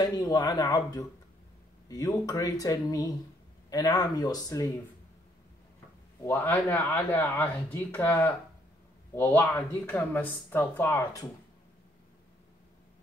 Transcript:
Wa ana abduk. You created me and I am your slave. Wa ana ala ahdika wa wa'dika mastata'tu.